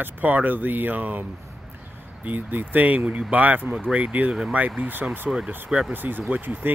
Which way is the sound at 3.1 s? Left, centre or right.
Right.